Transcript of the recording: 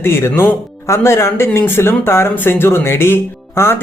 എത്തിയിരുന്നു. അന്ന് 2 ഇന്നിംഗ്സിലും താരം സെഞ്ചുറി നേടി. ആദ്യ